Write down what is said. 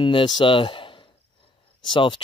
In this South